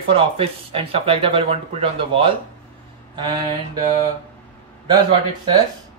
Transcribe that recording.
For office and stuff like that, where you want to put it on the wall, and does what it says.